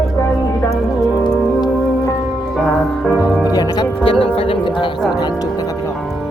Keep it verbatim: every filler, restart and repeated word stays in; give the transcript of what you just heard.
เทียนนะครับเตรียมนำไฟนำขึ้นสู่ฐานจุดนะครับพี่น้อง